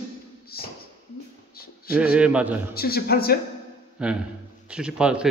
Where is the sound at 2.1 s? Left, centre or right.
Centre.